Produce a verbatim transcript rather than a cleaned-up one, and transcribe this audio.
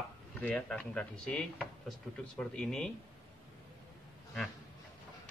Gitu ya, taking tradisi, terus duduk seperti ini. Nah.